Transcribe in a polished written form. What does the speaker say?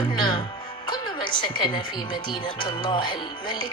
كل من سكن في مدينة الله الملك.